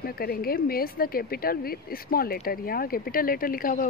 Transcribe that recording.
में करेंगे match the capital with small letter. यहाँ कैपिटल लेटर लिखा हुआ है।